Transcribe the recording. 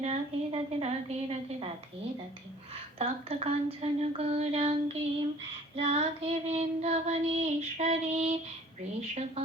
Radhe Radhe Radhe Radhe Radhe Radhe. তপ্ত কাঞ্চন গৌরাঙ্গীं রাধে বৃন্দাবনেশ্বরী।